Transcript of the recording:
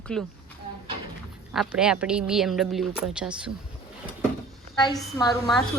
Clue, આપણે આપણી BMW ઉપર જશું. ગાઈસ, મારું માથું.